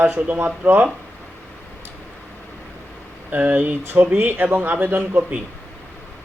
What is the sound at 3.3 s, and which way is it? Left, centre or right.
Speech, right.